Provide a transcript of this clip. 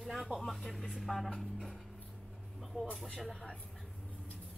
Kailangan ko umakyat kasi para makuha ko siya lahat.